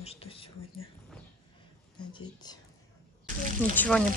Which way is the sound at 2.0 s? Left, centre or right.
Centre.